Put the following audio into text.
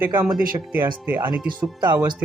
प्रत्येकामध्ये शक्ती असते आणि ती सुप्त अवस्थेत.